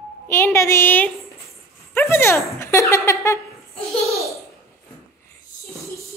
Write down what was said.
ఏంటది? పడిపోదు.